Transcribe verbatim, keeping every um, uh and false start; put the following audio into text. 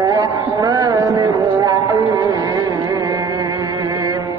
الرحمن الرحيم.